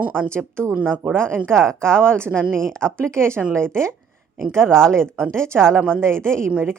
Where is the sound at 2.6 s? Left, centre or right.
Centre.